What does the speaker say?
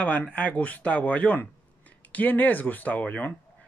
A Gustavo Ayón. ¿Quién es Gustavo Ayón?